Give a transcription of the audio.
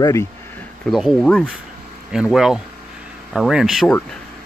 Ready for the whole roof, and well, I ran short.